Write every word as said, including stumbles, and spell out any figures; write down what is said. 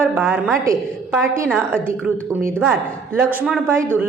બાર માટે પાર્ટીના અધિકૃત ઉમેદવાર લક્ષ્મણભાઈ.